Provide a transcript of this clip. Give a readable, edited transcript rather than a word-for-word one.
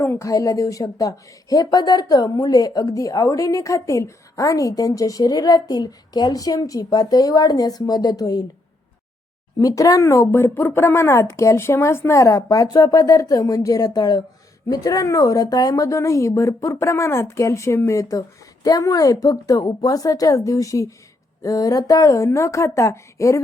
खायला देऊ शकता. हे पदार्थ मुले अगदी आवडीने खातील आणि त्यांच्या शरीरातील कॅल्शियमची पातळी वाढण्यास मदत होईल. मित्रांनो, भरपूर प्रमाणात कॅल्शियम असणारा पाचवा पदार्थ म्हणजे रताळं. मित्रांनो, रताळ्यामधूनही भरपूर प्रमाणात कॅल्शियम मिळतं. त्यामुळे फक्त उपवासाच्याच दिवशी रताळं न खाता एरवी.